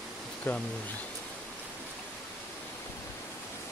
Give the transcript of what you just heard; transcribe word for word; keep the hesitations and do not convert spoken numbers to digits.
Тут камни уже.